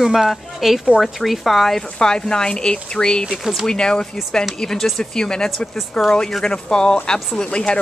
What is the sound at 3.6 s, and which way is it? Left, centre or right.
Speech, centre.